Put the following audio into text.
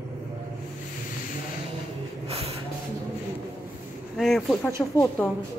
Faccio foto.